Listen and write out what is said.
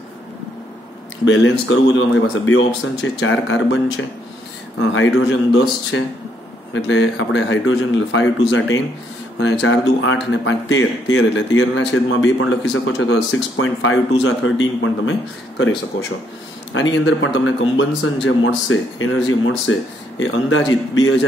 Balance કરવું તો તમારી પાસે બે ઓપ્શન છે. ચાર કાર્બન છે, હાઇડ્રોજન 10 છે, એટલે આપણે હાઇડ્રોજન 5 2 ઝા 10 અને 4 દુ 8 અને 5 13, 13 એટલે 13ના છેદમાં બે પણ લખી શકો છો, તો 6.5 2 ઝા 13 પણ તમે કરી શકો છો. આની અંદર પણ તમને કમ્બન્શન જે મળશે, એનર્જી મળશે, એ અંદાજિત 2000.